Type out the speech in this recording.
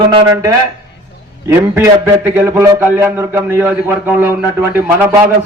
ఉన్నానంటే ఎంపీ అభ్యర్థి గెలుపులో కళ్యాణదుర్గం నియోజకవర్గంలో ఉన్నటువంటి మన.